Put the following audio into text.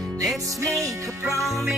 Let's make a promise.